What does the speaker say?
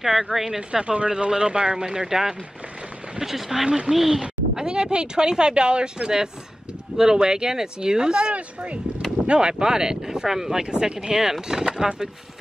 Our grain and stuff over to the little barn when they're done, which is fine with me. I think I paid $25 for this little wagon. It's used. I thought it was free. No, I bought it from like a second hand off of